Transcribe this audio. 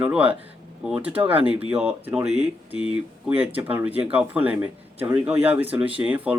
တော်တို့ကဟို TikTok ကနေပြီးတော့ကျွန်တော်တို့ဒီကိုယ့်ရဲ့ Japan region အကောင့်ဖွင့်လိုက်မယ်။ Japan region ကောင့်ရပြီဆိုလို့ရှိရင် follow